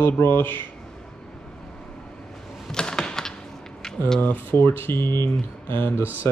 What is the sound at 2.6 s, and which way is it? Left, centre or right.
Typewriter, centre.